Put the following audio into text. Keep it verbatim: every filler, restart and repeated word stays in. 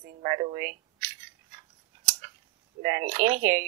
By the way. Then in here.